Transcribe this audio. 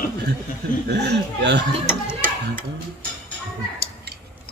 Yeah.